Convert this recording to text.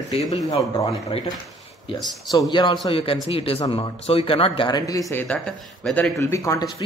Table we have drawn it, right? Yes. So here also you can see it is a not. So you cannot guarantee say that whether it will be context free.